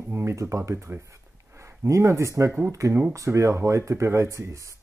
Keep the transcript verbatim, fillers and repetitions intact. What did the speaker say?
Unmittelbar betrifft. Niemand ist mehr gut genug, so wie er heute bereits ist.